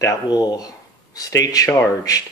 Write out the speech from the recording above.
that will stay charged.